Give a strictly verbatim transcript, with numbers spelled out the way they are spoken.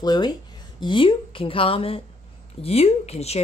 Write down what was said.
Louie. You can comment. You can share.